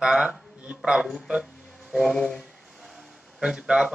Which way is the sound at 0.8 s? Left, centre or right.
Centre.